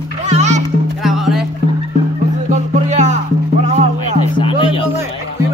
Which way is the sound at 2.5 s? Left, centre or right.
Right.